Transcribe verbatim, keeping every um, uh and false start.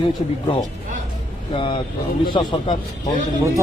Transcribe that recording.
হয়েছে বিগ্রহ, আহ, উড়িষ্যা সরকার।